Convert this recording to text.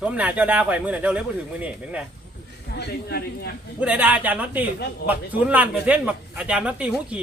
สมหน้าเจ้าดาข่อยมือน่ะเจ้าเลยบ่ถึงมือนี่เป็นไง ผู้ใดด่าอาจารย์นอตตี้บัก0 ล้านเปอร์เซ็นต์บักอาจารย์นอตตี้หูขี่